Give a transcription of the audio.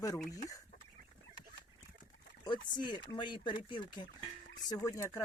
Беру їх. Оці мої перепілки сьогодні якраз.